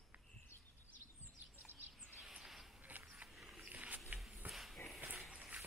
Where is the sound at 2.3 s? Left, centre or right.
Centre.